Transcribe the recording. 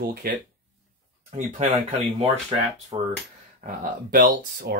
Toolkit, and you plan on cutting more straps for belts or